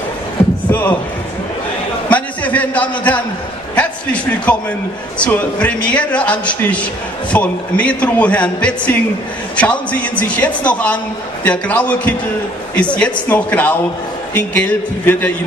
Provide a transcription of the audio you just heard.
So, meine sehr verehrten Damen und Herren, herzlich willkommen zur Premiere-Anstich von Metro Herrn Bätzing. Schauen Sie ihn sich jetzt noch an, der graue Kittel ist jetzt noch grau, in Gelb wird er Ihnen.